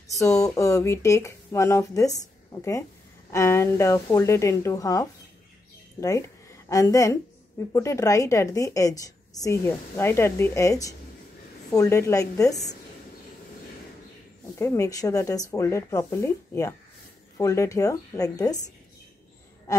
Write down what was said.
So we take one of this, okay, and fold it into half, right? And then we put it right at the edge. See here, right at the edge, fold it like this. Okay, make sure that is folded properly. Yeah, fold it here like this.